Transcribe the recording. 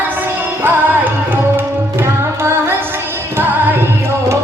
શિવાય, ઓમ નમઃ શિવાય.